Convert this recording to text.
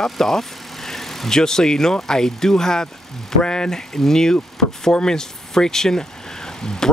Off. Just so you know, I do have brand new performance friction.